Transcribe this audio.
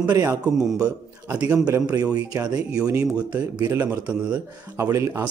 വരെയാക്കും മുമ്പ് അധികം ബലം പ്രയോഗിക്കാതെ യോനിമുഖത്ത് വിരലമർത്തുന്നത് അവളിൽ ആ